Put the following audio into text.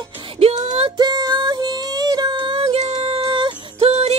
両手を広げ。